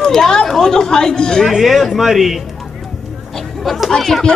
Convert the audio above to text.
Я буду ходить. Привет, Мари. А теперь.